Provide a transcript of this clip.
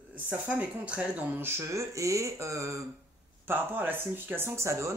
Sa femme est contre elle dans mon jeu et par rapport à la signification que ça donne.